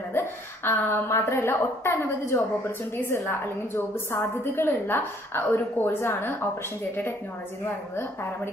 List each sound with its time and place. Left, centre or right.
0.7 s a woman's voice: left
7.6 s a woman's voice: left